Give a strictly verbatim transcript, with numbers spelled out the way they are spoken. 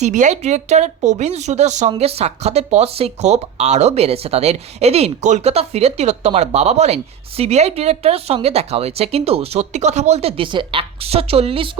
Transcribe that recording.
CBI director প্রবীণ সুদের সঙ্গে সাক্ষাতের পর সেই ক্ষোভ আরও বেড়েছে তাদের। এদিন কলকাতা ফিরে তিলোত্তমার বাবা বলেন, সিবিআই ডিরেক্টরের সঙ্গে দেখা হয়েছে, কিন্তু সত্যি কথা বলতে দেশের একশো চল্লিশ।